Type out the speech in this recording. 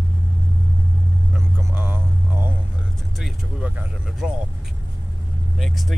Ja, 327 kanske, med rak. Med extrem.